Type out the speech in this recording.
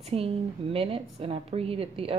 15 minutes, and I preheated the